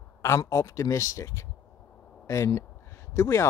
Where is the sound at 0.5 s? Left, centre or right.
Left.